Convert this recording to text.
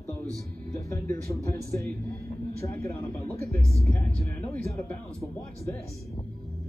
Those defenders from Penn State tracking on him, but look at this catch. And I know he's out of bounds, but watch this.